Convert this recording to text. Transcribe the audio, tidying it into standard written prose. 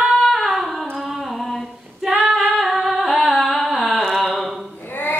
Down.